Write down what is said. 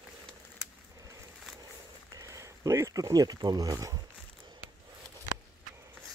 Но их тут нету, по-моему.